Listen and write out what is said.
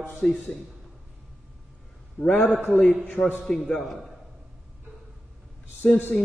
Ceasing. Radically trusting God. Sensing